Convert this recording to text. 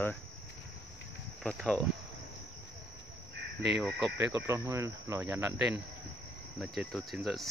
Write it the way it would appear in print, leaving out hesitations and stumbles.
Puag thaum li uas 13 14 hnub los yav nram ntej no ces tus txiv ntxawm.